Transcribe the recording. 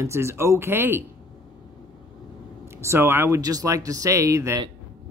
Is okay. So I would just like to say that